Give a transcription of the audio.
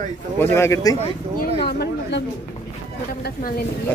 कौन सी मार्केट थी? ये नॉर्मल मतलब छोटा मोटा सामान लेने के लिए।